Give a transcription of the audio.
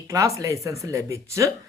Class licence ലഭിച്ച്.